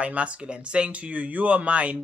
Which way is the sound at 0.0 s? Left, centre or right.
Right.